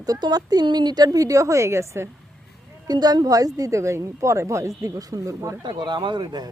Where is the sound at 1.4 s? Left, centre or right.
Right.